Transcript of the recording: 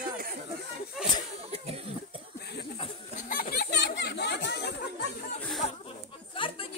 Карта не